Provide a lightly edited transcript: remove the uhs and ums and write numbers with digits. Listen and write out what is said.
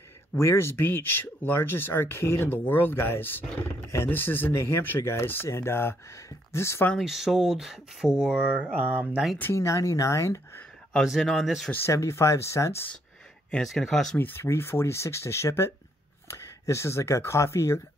Weirs Beach, largest arcade in the world, guys. And this is in New Hampshire, guys. And this finally sold for $19.99. I was in on this for 75 cents, and it's going to cost me $3.46 to ship it. This is like a coffee.